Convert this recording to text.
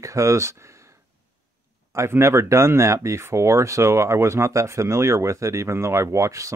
Because I've never done that before, so I was not that familiar with it, even though I've watched